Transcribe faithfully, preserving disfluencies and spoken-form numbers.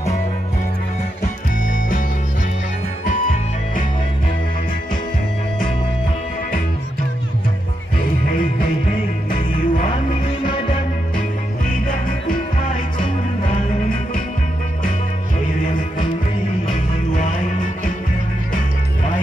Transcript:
Hey hey hey hey, wami madam, tidak.